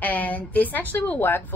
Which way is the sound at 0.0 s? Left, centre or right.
Left.